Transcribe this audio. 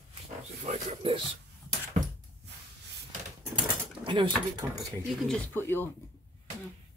So if I grab this. I know it's a bit complicated. You can just put your...